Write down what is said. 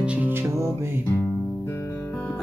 Chicho, baby.